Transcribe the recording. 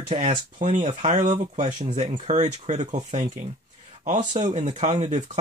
To ask plenty of higher level questions that encourage critical thinking. Also, in the cognitive